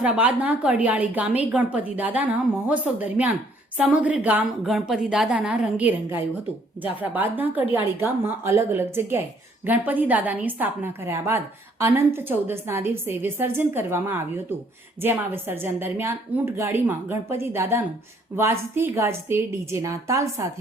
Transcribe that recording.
જાફરાબાદના કડિયાળી ગામે ગણપતિ દાદાના મહોત્સવ દરમિયાન સમગ્ર ગામ ગણપતિ દાદાના રંગે રંગાયું હતું. જાફરાબાદના કડિયાળી ગામમાં અલગ અલગ જગ્યાએ ગણપતિ દાદાની સ્થાપના કર્યા બાદ અનંત ચૌદસના દિવસે વિસર્જન કરવામાં આવ્યું હતું, જેમાં વિસર્જન દરમિયાન ઊંટ ગાડીમાં ગણપતિ દાદાનું વાજતે ગાજતે ડીજેના તાલ સાથે.